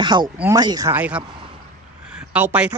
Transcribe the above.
ไม่ขายครับ เอาไปเท่า